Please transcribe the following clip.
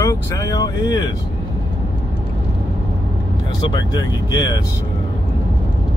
Folks, how y'all is? Gotta stop back there and get gas.